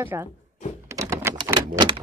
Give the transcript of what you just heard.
That's the same one.